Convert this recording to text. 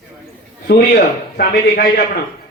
સૂર્ય સામે દેખાય છે આપણે.